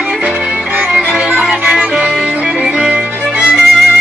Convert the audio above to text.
(no speech)